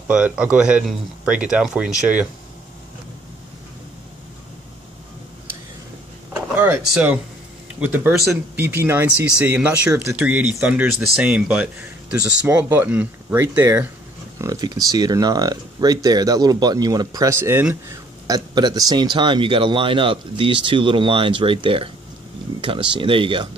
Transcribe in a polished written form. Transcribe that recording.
But I'll go ahead and break it down for you and show you. Alright, so with the Bersa BP9CC, I'm not sure if the 380 Thunder is the same, but there's a small button right there. I don't know if you can see it or not. Right there, that little button you want to press in, but at the same time, you got to line up these two little lines right there. You can kind of see, there you go.